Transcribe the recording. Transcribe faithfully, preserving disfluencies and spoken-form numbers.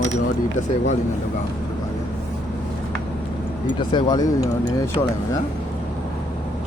ကျွန်တော်ဒီသုံးဆယ်ခွလေးနဲ့လောက်အောင်ဖြစ်ပါတယ်ဒီသုံးဆယ်ခွလေးကိုကျွန်တော်နည်းနည်း လျှော့လိုက်မယ်ဗျာ။